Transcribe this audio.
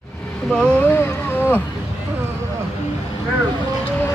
No.